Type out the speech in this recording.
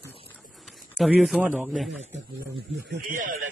Ka view sung a dawk de.